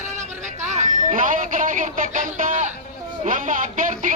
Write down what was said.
ನಾಯಕರಾಗಿರ್ತಕ್ಕಂಥ ನಮ್ಮ ಅಭ್ಯರ್ಥಿಗಳು.